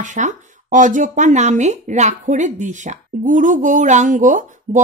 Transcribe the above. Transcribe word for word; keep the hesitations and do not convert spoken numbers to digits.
আশা, অজপা নামে রাখরে দিশা। গুরু গৌরাঙ্গ।